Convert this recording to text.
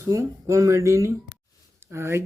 છું કોમેડીની. આ.